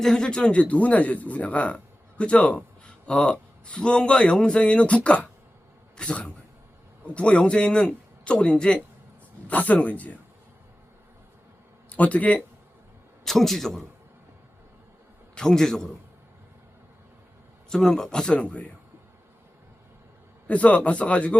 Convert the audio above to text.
이제 현실적으로 이제 누구나가 그죠? 구원과 영생이 있는 국가 계속하는 거예요. 구원 영생이 있는 쪽으로 이제 맞서는 거예요. 이제. 어떻게? 정치적으로, 경제적으로 좀 맞서는 거예요. 그래서 맞서가지고.